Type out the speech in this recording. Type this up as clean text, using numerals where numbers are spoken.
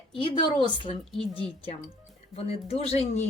І дорослим, і дітям. Вони дуже ніжні.